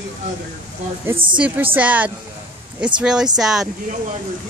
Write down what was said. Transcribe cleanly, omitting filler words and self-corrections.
It's super sad. It's really sad.